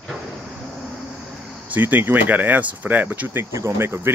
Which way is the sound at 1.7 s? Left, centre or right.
Right.